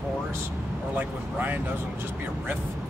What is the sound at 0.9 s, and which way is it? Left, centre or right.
Speech, right.